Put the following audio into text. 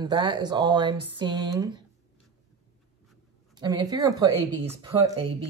That is all I'm seeing. I mean, if you're gonna put ABs, put AB.